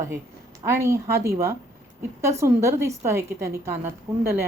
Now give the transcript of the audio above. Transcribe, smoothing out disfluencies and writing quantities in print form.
आहे आणि हा दिवा इतका सुंदर दिसतो आहे की त्यांनी कानात कुंडले.